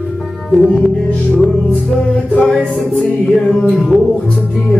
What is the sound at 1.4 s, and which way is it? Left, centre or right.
Music, centre.